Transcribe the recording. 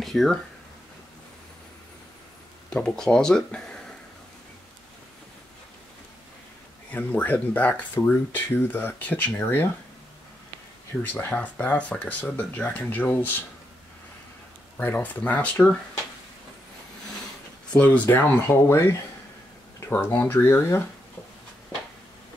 Here, double closet. And we're heading back through to the kitchen area. Here's the half bath, like I said, that Jack and Jill's right off the master. Flows down the hallway to our laundry area.